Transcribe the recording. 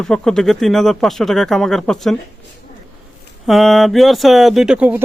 পক্ষ থেকে 3500 টাকা কামাগার পাচ্ছেন। ভিউয়ার্স, দুইটা কবুতর।